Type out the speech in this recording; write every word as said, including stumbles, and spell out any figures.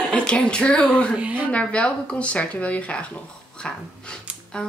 It came true. Naar welke concerten wil je graag nog gaan?